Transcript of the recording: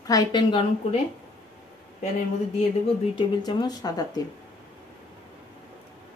Fry pan গরম করে প্যানের মধ্যে দিয়ে দেবো 2 টেবিল চামচ সাদা তেল।